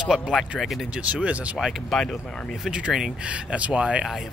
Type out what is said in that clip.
What Black Dragon Ninjutsu is. That's why I combined it with my Army infantry training. That's why I have